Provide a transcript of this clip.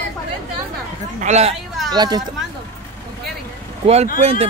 A la que está. ¿Cuál puente?